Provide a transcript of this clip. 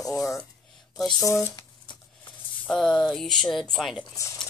or Play Store, you should find it.